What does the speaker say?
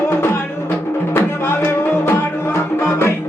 वाळू, मन भावे ओ वाळू अंबाबाई.